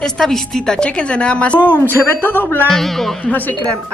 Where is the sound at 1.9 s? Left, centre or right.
Left.